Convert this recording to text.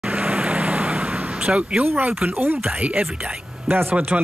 So you're open all day, every day? That's what.